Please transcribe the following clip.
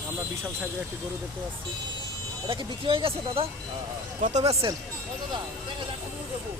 আমরা বিশাল সাইজের একটি গরু দেখতে পাচ্ছি। এটা কি বিক্রি হয়ে গেছে দাদা? কত বেচছেন?